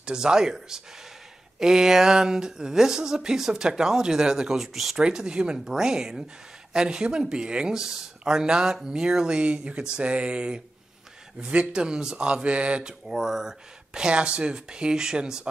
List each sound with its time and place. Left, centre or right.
0.0 s speech: centre
4.9 s speech: centre
11.7 s speech: centre
13.1 s speech: centre